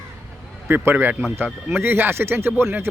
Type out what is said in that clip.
Paper watt म्हणतात. म्हणजे हे असे त्यांचे बोलण्याचे.